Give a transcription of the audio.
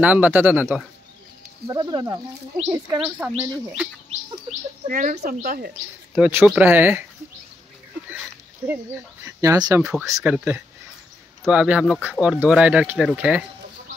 नाम बता दो ना तो। बता दो ना नाम। इसका नाम सामेली है, मेरा नाम समता है। तो छुप रहे हैं, यहाँ से हम फोकस करते हैं। तो अभी हम लोग और दो राइडर के लिए रुके हैं।